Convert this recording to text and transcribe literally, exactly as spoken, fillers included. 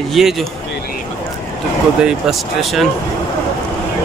ये जो तुकोदई bus station.